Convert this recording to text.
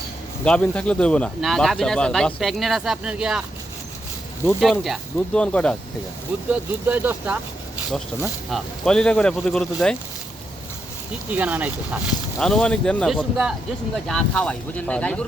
গাভিন থাকলে দেবো না? না, গাভিন আছে ভাই, প্রেগনেন্ট আছে আপনার গিয়া। দুধ দোয়ান? চারটা। দুধ দোয়ান কয়টা থেকে? দুধ দেয় 10টা। 10টা না? হ্যাঁ। কয় লিটার করে প্রতি গরুতে দেয়? ঠিক ঠিকানা নাই তো স্যার। আনুমানিক দেন না কত? যে সঙ্গা যা খাওয়াই, বুঝেন না? গাই গরু।